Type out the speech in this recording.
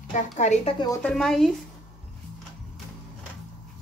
Cascarita que bota el maíz.